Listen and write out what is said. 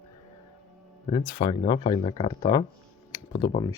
Więc fajna, fajna karta. Podoba mi.